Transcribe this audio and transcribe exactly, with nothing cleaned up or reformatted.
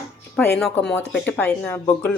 పైన ఒక మూత పెట్టి పైన బొగ్గులు.